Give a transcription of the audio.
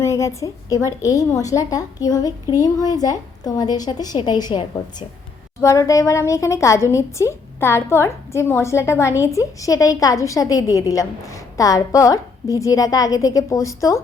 হয়ে গেছে। এবার এই মশলাটা কিভাবে ক্রিম হয়ে যায় তোমাদের সাথে সেটাই শেয়ার করছি। 12টা এবার আমি এখানে কাজু নিচ্ছি, তারপর যে মশলাটা বানিয়েছি সেটাই কাজুর সাথেই দিয়ে দিলাম। তারপর ভিজিয়ে রাখা আগে থেকে পোস্ত।